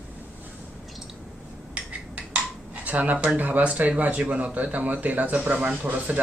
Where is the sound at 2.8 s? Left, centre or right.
Right.